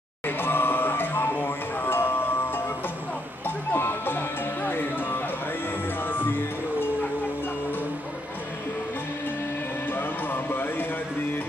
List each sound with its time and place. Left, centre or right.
0.4 s music: left
9.8 s music: left